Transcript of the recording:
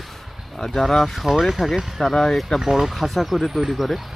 যারা শহরে থাকে তারা একটা বড় খাঁচা করে তৈরি করে।